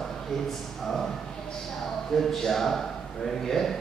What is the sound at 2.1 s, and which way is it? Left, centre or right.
Speech, centre.